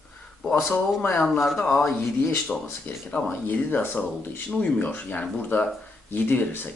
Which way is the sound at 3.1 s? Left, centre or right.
Left.